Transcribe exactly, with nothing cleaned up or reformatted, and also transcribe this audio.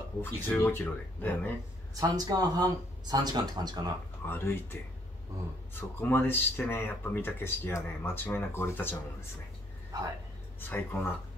往復じゅうごキロで。だよね。さんじかんはん、さんじかんって感じかな。歩いて。うん。そこまでしてね、やっぱ見た景色はね、間違いなく俺たちのものですね。はい。最高な。